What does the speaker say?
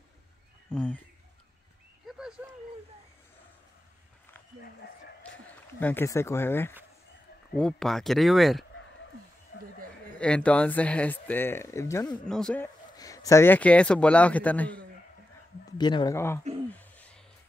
¿Qué pasó, Vean qué seco se ve. Upa, ¿quiere llover? Entonces, yo no sé. ¿Sabías que esos volados que están ahí? Viene por acá abajo.